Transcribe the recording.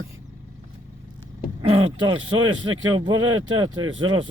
Так, соняшники берете, та й зразу.